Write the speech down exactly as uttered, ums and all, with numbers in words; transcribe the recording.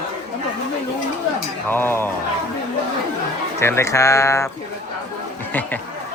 มันบอกมันไม่รู้เรื่อง อ๋อ เชิญเลยครับ